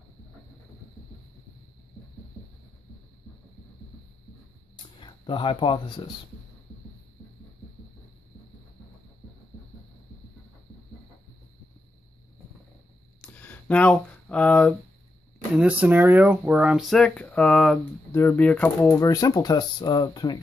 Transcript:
The hypothesis. Now, in this scenario where I'm sick, there would be a couple very simple tests to make.